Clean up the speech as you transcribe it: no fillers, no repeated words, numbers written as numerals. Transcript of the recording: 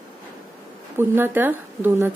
पुन्हा त्या दोनच.